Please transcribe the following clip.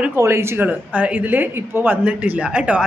കോളേജുകൾ ഇതിൽ ഇപ്പോൾ വന്നിട്ടില്ല കേട്ടോ.